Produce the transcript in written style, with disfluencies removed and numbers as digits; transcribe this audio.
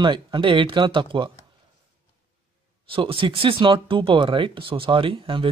ఉన్నాయి, అంటే 8 కన్నా తక్కువ. So 6 is not 2 power, right? So sorry, I'm very.